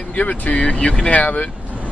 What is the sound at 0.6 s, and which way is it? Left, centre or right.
Speech, left.